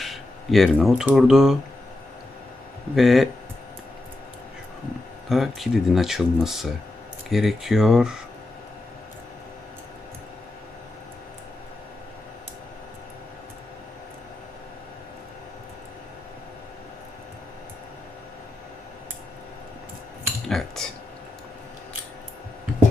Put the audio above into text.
Yerine oturdu ve şu anda kilidin açılması gerekiyor. Evet.